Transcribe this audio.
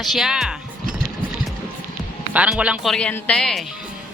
Siya. Parang walang kuryente.